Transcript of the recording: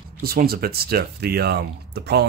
This one's a bit stiff. The problem